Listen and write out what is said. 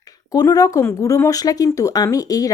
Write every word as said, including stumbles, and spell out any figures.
কোনো রকম গুঁড়ো মশলা কিন্তু আমি এই।